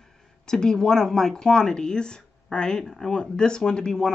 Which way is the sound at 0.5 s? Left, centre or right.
Centre.